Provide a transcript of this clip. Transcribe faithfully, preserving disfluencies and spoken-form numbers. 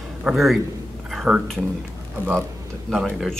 Are very hurt and about not only their